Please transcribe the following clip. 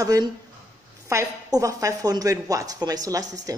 Having over 500 watts for my solar system.